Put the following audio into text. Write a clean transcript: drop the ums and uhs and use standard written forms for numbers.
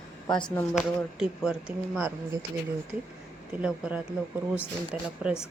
5 नंबरवर टीपवरती मी मारून घेतलेली होती. ती लवकरात लवकर उचलून त्याला प्रेस.